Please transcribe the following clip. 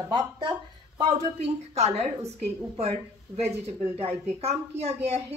बाप्ता powder pink colour, उसके ऊपर vegetable die पे काम किया गया है।